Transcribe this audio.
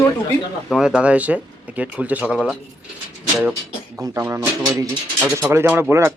তোমাদের দাদা এসে গেট খুলছে সকালবেলা। যাই হোক, ঘুমটা আমরা নষ্ট করে দিয়েছি। কালকে সকালে যদি আমরা বলে রাখতাম।